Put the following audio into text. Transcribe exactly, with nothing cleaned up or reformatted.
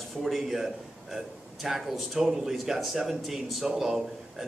forty uh, uh, tackles total. He's got seventeen solo.